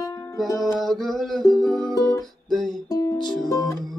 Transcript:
पागल हुँदैछु।